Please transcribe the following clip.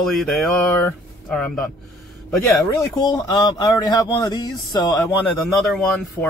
They are. All right, I'm done. But yeah, really cool. I already have one of these, so I wanted another one for